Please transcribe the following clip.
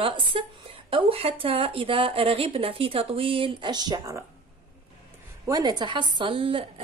الرأس، أو حتى إذا رغبنا في تطويل الشعر. ونتحصل.